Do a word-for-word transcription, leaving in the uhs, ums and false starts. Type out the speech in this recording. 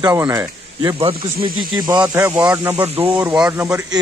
Town है। ये बदकिस्मती की बात है, वार्ड नंबर दो और वार्ड नंबर।